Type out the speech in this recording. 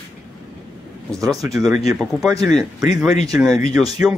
Здравствуйте, дорогие покупатели! Предварительная видеосъемка.